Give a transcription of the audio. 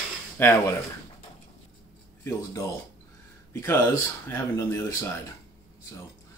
Whatever. Feels dull because I haven't done the other side. So.